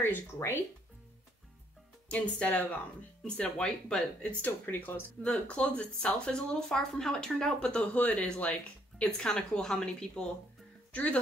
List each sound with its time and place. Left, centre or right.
0.0 s speech: left
2.0 s speech: centre
4.4 s speech: left
5.2 s speech: centre